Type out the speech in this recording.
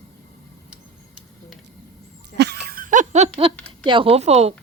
แจ่วหัวโปก